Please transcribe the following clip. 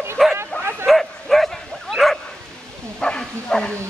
Kopiec.